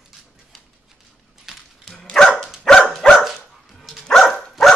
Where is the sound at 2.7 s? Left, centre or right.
Centre.